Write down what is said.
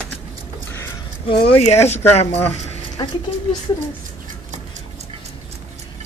Oh, yes, Grandma. I could get used to this.